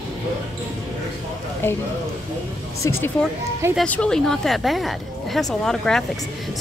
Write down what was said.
80, 64. Hey, that's really not that bad. It has a lot of graphics.